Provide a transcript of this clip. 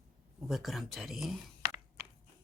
500g짜리.